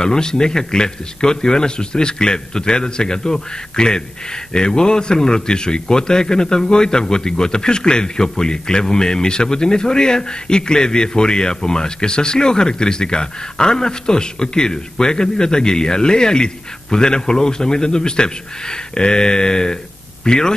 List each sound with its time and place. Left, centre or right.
0.0 s a man's voice: centre